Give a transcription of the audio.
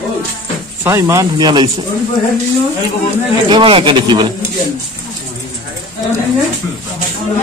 চোৱা, ইমান ধুনীয়া লাগিছে, একেবাৰে একে দেখিবলৈ।